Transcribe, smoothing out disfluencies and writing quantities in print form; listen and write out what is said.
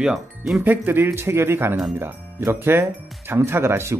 임팩 드릴 체결이 가능합니다. 이렇게 장착을 하시고.